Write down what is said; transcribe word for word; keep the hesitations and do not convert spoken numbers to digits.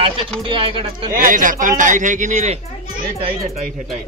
ऐसे छूट आएगा ढक्कन। ये ढक्कन टाइट है कि नहीं रे? नहीं, टाइट है, टाइट है, टाइट।